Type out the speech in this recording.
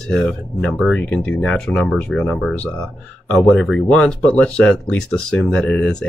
Number. You can do natural numbers, real numbers, whatever you want, but let's at least assume that it is